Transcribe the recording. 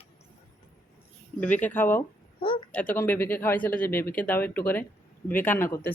বেবিকে খাওয়াও। এতক্ষণ বেবিকে খাওয়াইছিল যে বেবিকে দাও একটু করে, বেবি কান্না করতেছে।